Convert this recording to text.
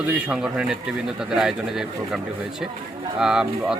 সংগঠনের নেতৃবৃন্দ তাদের আয়োজনে যে প্রোগ্রামটি হয়েছে।